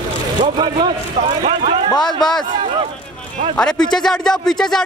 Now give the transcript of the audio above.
बस बस, अरे पीछे से हट जाओ, पीछे से हट।